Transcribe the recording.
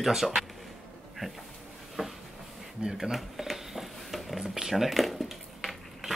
いきましょう。はい、見えるかな、水ピかね。